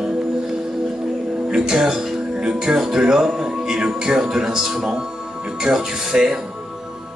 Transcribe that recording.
Le cœur de l'homme et le cœur de l'instrument, le cœur du fer.